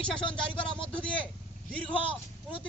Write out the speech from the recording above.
শাসন জারি করার মধ্য দিয়ে দীর্ঘ 29।